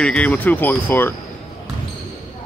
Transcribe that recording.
They gave him a 2 point for it.